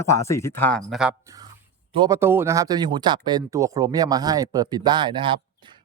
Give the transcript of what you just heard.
ขวา 4 ทิศทางนะครับ ตัวประตูนะครับจะมีหูจับเป็นตัวโครเมียมมาให้เปิดปิดได้นะครับ